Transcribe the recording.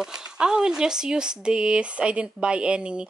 I will just use this. I didn't buy any.